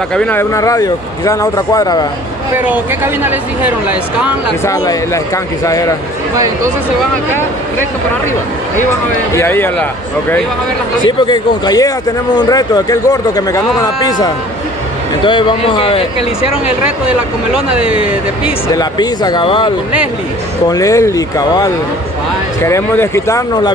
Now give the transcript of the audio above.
La cabina de una radio, quizás en la otra cuadra, ¿verdad? Pero, ¿qué cabina les dijeron? ¿La Scan? ¿La quizás la Scan quizás era. Bueno, entonces se van acá, recto para arriba. Ahí van a ver. Y ahí a la, ok. Ahí van a ver las cabinas. Sí, porque con Callejas tenemos un reto, aquel gordo que me ganó con la pizza. Entonces vamos a ver. El que le hicieron el reto de la comelona de pizza. De la pizza, cabal. Con Leslie. Con Leslie, cabal. Queremos desquitarnos la